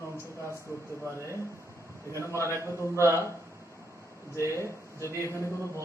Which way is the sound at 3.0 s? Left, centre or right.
Right.